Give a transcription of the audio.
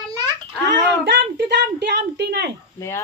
हा, दामटी दामटी आमटी नाही. लय.